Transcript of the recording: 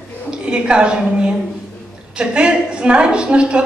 І каже мені, чи ти знаєш, на що